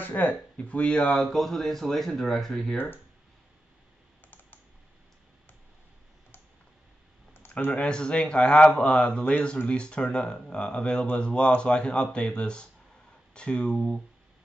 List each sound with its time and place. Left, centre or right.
0.0 s speech: left
0.6 s speech: left
1.1 s speech: centre
7.7 s speech: centre